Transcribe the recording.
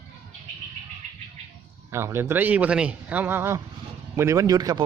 เอาเล่นตัวได้อีกบ่ท่านี่เอา มื้อนี้วันหยุดครับผม